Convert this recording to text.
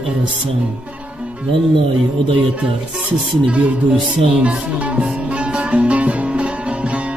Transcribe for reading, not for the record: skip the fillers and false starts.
Arasam, vallahi o da yeter, sesini bir duysam.